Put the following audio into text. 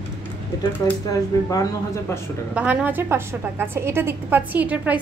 এটার প্রাইসটা আসবে 52,500 টাকা। 52,500 টাকা। আচ্ছা, এটা দেখতে পাচ্ছি, এটার প্রাইস।